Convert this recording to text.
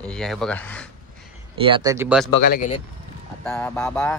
हे आहे बघा, हे आता ती बस बघायला गेलेत. आता बाबा.